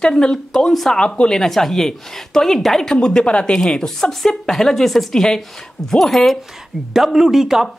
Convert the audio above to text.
External कौन सा आपको लेना चाहिए। तो आइए डायरेक्ट हम मुद्दे पर आते हैं। तो सबसे पहला जो SSD है वो है WD का।